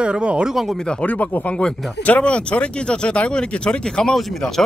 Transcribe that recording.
여러분 어류 광고입니다. 어류 받고 광고입니다. 자, 여러분 저래끼 저 날고 이렇게 저래끼 가마우지입니다.